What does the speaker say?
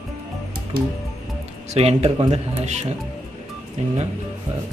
2. So என்டருக்கு வந்து hash என்ன.